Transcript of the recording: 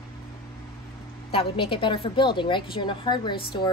That would make it better for building, right? Because you're in a hardware store.